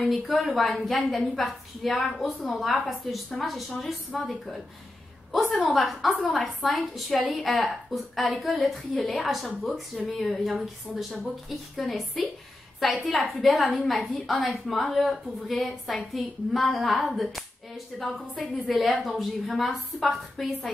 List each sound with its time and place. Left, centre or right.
0.0 s a woman's voice: centre
5.8 s a woman's voice: centre